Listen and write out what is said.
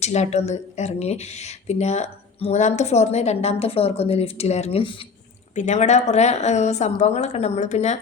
ലിഫ്റ്റിലായിട്ടൊന്ന് ഇറങ്ങി. പിന്നെ മൂന്നാമത്തെ ഫ്ലോറിൽ നിന്ന് രണ്ടാമത്തെ ഫ്ലോർക്കൊന്ന് ലിഫ്റ്റിലിറങ്ങി. പിന്നെ അവിടെ കുറേ സംഭവങ്ങളൊക്കെ ഉണ്ട്. നമ്മൾ പിന്നെ.